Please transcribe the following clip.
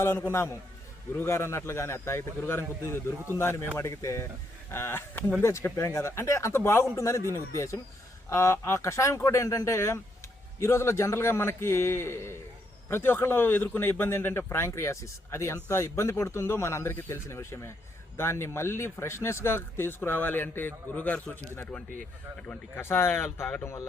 అనుకున్నాము. గురువుగారు అన్నట్లుగానే అది తాగితే గురుగారిని కొద్దిగా దొరుకుతుందా అని మేము అడిగితే ముందే చెప్పాం కదా, అంటే అంత బాగుంటుందని దీని ఉద్దేశం. ఆ కషాయం కూడా ఏంటంటే ఈ రోజుల్లో జనరల్గా మనకి ప్రతి ఒక్కళ్ళు ఎదుర్కొనే ఇబ్బంది ఏంటంటే ప్యాంక్రియాసిస్. అది ఎంత ఇబ్బంది పడుతుందో మనందరికీ తెలిసిన విషయమే. దాన్ని మళ్ళీ ఫ్రెష్నెస్గా తీసుకురావాలి అంటే గురుగారు సూచించినటువంటి అటువంటి కషాయాలు తాగటం వల్ల.